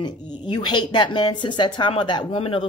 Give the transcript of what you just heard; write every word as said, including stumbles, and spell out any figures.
You hate that man since that time, or that woman, or those